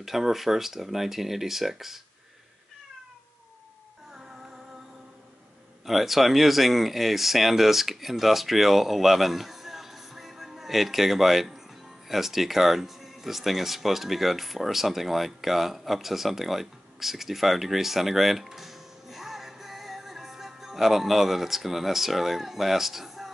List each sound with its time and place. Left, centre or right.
0.0 s speech: centre
4.1 s music: centre
5.9 s speech: centre